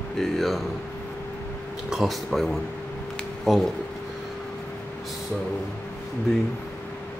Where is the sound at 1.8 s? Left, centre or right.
Centre.